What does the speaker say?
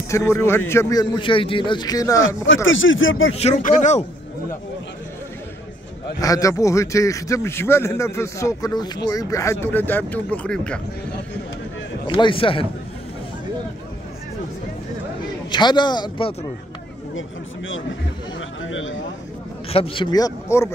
تنوريوها لجميع المشاهدين. اش كاينه انت جيت يا الشروق هنا. هذا بوه تيخدم الجمال هنا في السوق الأسبوعي بحد ولاد عبدون بخريبكا. الله يسهل. شحال ال patron؟ 540.